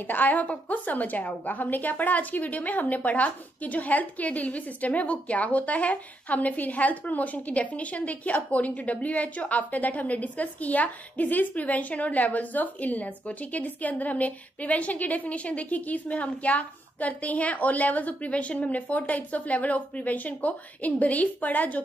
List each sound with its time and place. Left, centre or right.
0.0 s a woman's voice: left